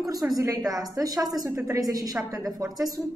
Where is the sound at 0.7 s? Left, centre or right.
Right.